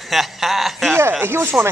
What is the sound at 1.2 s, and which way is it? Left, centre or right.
Speech, right.